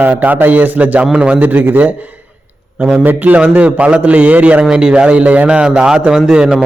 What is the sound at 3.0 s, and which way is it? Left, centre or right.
A man's voice, right.